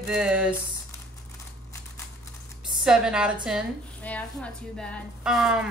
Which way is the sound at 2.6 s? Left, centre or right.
Centre.